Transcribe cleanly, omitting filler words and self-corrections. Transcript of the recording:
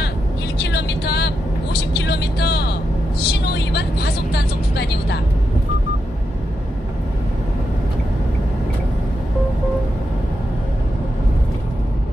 1km 앞 50km 신호위반 과속단속 구간이오다.